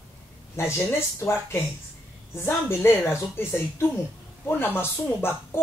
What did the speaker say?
Na Genèse 3:15, Nzambe lere azopesa etumu mpo na masumu.